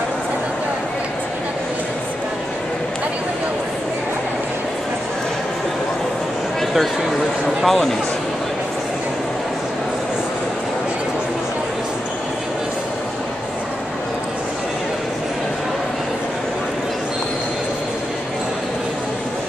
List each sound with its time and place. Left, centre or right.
6.7 s speech: centre